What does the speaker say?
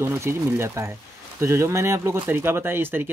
दोनों चीज़ मिल जाता है। तो जो जो मैंने आप लोग को तरीका बताया इस तरीके।